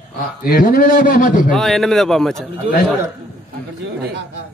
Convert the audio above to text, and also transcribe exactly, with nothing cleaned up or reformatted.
ఎనిమిదవ బహుమతి. ఎనిమిదో బహుమతి.